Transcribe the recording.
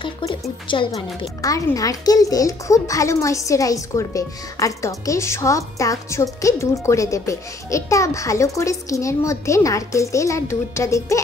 করে উজ্জ্বল বানাবে। আর নারকেল তেল খুব ভালো ময়েশ্চারাইজ করবে আর ত্বকের সব দাগ ছোপকে দূর করে দেবে। এটা ভালো করে স্কিনের মধ্যে নারকেল তেল আর দুধটা দেখবে।